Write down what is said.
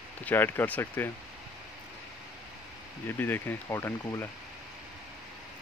तो चैट कर सकते हैं। ये भी देखें, hot and cool है।